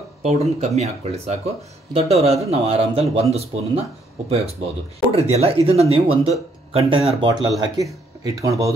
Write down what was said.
ಪೌಡ್ರನ್ನ ಕಮ್ಮಿ ಹಾಕ್ಕೊಳ್ಳಿ ಸಾಕು. ದೊಡ್ಡವರಾದರೆ ನಾವು ಆರಾಮದಲ್ಲಿ ಒಂದು ಸ್ಪೂನನ್ನು ಉಪಯೋಗಿಸ್ಬೋದು. ಪೌಡ್ರ್ ಇದೆಯಲ್ಲ, ಇದನ್ನು ನೀವು ಒಂದು ಕಂಟೈನರ್ ಬಾಟ್ಲಲ್ಲಿ ಹಾಕಿ ಇಟ್ಕೊಳ್ಬೋದು.